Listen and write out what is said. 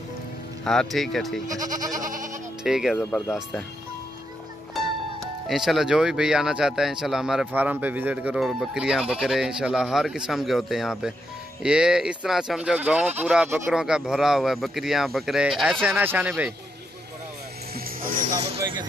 हाँ ठीक है, ठीक है, ठीक है, ज़बरदस्त है। इंशाल्लाह जो भी भाई आना चाहता है इंशाल्लाह हमारे फार्म पे विज़िट करो। और बकरियां बकरे इंशाल्लाह हर किस्म के होते हैं यहाँ पे। ये इस तरह समझो गांव पूरा बकरों का भरा हुआ है, बकरियां बकरे ऐसे है ना शानी भाई?